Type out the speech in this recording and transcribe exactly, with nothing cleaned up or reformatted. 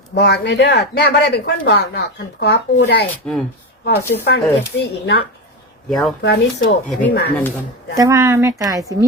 บอกในเด้อแม่บ่ได้เป็นคนบอกดอกคันขอปูได้ อืม บอกซื้อฟัง เออ FC อีกเนาะ เดี๋ยว เพื่อมีโศก ให้ไป มีหมา นั่นก่อน แต่ว่าแม่กายสิมี